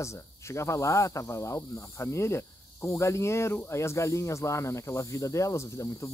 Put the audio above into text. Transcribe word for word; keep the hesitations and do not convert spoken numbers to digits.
Chegava lá, tava lá na família, com o galinheiro, aí as galinhas lá, né, naquela vida delas, uma vida muito